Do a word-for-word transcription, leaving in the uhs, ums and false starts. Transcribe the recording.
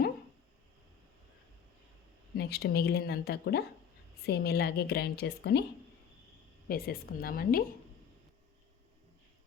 Next మిగిలిందంతా కూడా same ఇలాగే గ్రైండ్ చేసుకొని వేసేసుకుందామండి.